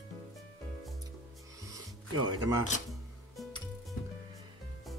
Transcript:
Joo, ei tämä.